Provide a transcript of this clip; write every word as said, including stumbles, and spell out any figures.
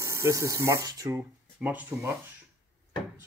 This is much too much too much.